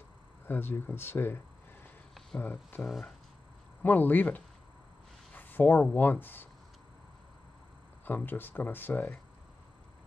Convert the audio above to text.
As you can see. But I'm going to leave it for once. I'm just going to say.